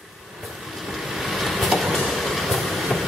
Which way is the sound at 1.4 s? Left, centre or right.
Centre.